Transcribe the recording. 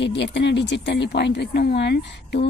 எத்தனை டிஜிட் தள்ளி பாயிண்ட் வைக்கணும்? 1 2.